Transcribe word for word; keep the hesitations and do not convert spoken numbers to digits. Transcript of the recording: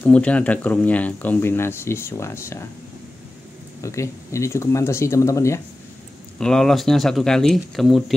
Kemudian ada chrome-nya, kombinasi suasa. Oke, ini cukup mantap sih teman-teman ya. Lolosnya satu kali, kemudian.